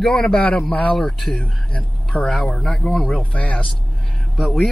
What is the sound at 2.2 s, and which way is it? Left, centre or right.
Speech, centre.